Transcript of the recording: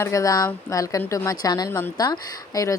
కదా, welcome to my channel Mamata. ఈరోజు.